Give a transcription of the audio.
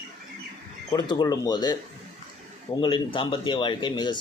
கொடுத்து கொள்ளும்போது உங்களின் தாம்பத்திய வாழ்க்கை மிக.